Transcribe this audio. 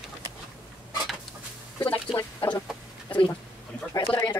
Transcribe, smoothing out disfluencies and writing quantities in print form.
Alright, let's go.